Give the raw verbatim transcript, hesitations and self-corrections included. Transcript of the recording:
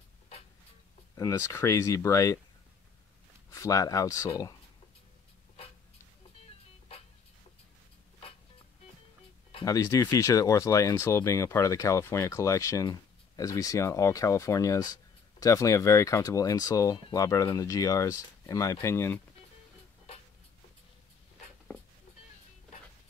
And this crazy bright flat outsole. Now these do feature the Ortholite insole being a part of the California collection, as we see on all Californias. Definitely a very comfortable insole, a lot better than the G Rs in my opinion.